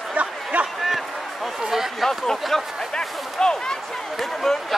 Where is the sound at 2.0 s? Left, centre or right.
Centre.